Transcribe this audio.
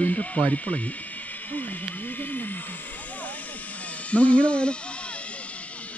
ഇതിന്റെ പരിപ്പിളകി. നമുക്കിങ്ങനെ പോയാലോ?